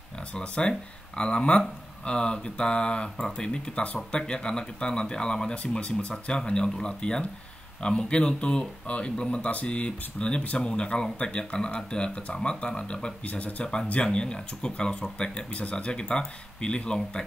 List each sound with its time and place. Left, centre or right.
0.3 s speech: centre
13.3 s speech: left
14.0 s speech: centre